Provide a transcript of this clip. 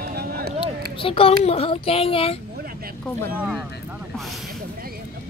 Sao con mở khẩu trang nha? Cô bệnh.